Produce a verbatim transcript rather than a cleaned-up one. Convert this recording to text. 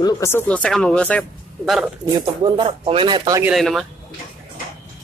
Lu kesut lu sek sama gue sek. Ntar di YouTube gue ntar komennya hate lagi dari nama.